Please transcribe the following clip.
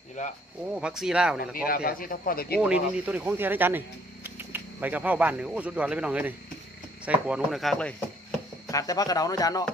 นี่ละ โอ้ ผักชีลาวนี่ละ ของแท้ ผักชีทอด โอ้ นี่ ตัวนี้ของแท้นะอาจารย์นี่ ใบกะเพราบ้านนี่ โอ้ สุดยอดเลยพี่น้องเอ้ยนี่ ใส่ขั่วหนูนี่คักเลย ขาดแต่ผักกะเดาเนาะอาจารย์เนาะ